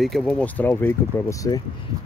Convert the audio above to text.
Aí que eu vou mostrar o veículo para você.